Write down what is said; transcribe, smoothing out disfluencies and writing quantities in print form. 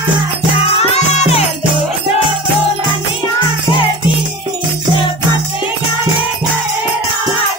राजा। अरे दो दो दुल्हनिया के बीच फंस गए गए राजा।